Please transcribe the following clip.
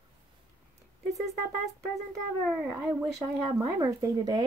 This is the best present ever. I wish I had my birthday today.